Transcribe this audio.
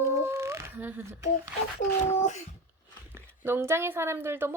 꼬꼬꼬. 농장의 사람들도.